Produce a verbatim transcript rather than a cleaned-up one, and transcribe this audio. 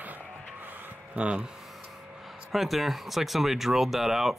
Um, right there, it's like somebody drilled that out.